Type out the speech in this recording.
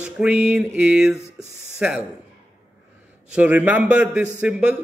Screen is cell. So remember this symbol.